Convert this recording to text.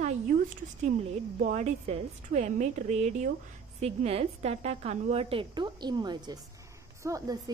Are used to stimulate body cells to emit radio signals that are converted to images. So the